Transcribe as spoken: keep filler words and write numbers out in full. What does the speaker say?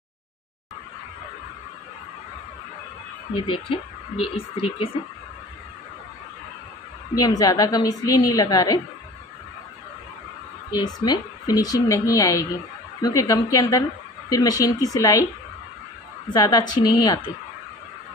ये देखें, ये इस तरीके से। ये हम ज़्यादा गम इसलिए नहीं लगा रहे कि इसमें फिनिशिंग नहीं आएगी, क्योंकि गम के अंदर फिर मशीन की सिलाई ज़्यादा अच्छी नहीं आती।